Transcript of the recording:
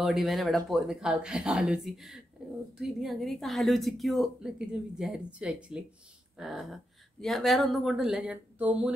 Divine എവിടെ പോയെന്നൊക്കെ ആൾക്കാർ ആലോചിച്ച്, ഇനി അങ്ങനെയൊക്കെ ആലോചിക്കുമോ എന്നൊക്കെ ഞാൻ വിചാരിച്ചു. ആക്ച്വലി ഞാൻ വേറെ ഒന്നും കൊണ്ടല്ല, ഞാൻ തോമൂന്.